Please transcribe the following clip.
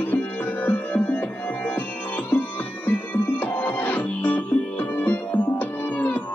(no speech)